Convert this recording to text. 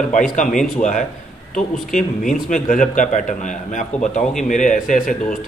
2022 का मेंस हुआ है तो उसके मेंस में गजब का पैटर्न आया है। मैं आपको बताऊं कि मेरे ऐसे ऐसे दोस्त